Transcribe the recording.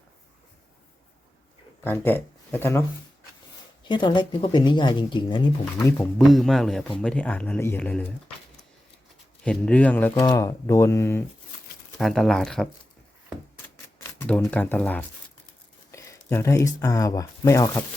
การแกะแล้วกันเนาะ เฮ้ยตอนแรกนึกว่าเป็นนิยายจริงๆนะนี่ผมบื้อมากเลยอะผมไม่ได้อ่านรายละเอียดเลยเลย เห็นเรื่องแล้วก็โดน การตลาดครับ โดนการตลาด อยากได้ SR ว่ะ ไม่เอาครับ